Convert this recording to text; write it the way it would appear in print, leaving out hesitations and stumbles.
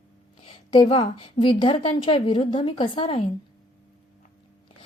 तेव्हा विद्यार्थ्यांच्या विरुद्ध मी कसा राहीन?